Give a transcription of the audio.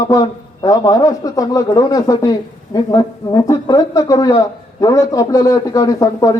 आपण हा महाराष्ट्र चांगला घडवण्यासाठी निश्चित प्रयत्न करूया, एवढंच आपल्याला या ठिकाणी सांगतो. आणि.